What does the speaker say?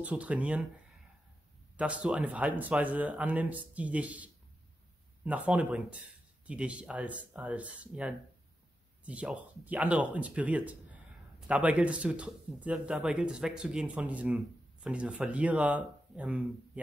Zu trainieren, dass du eine Verhaltensweise annimmst, die dich nach vorne bringt, die dich die andere auch inspiriert. Dabei gilt es wegzugehen von diesem Verlierer.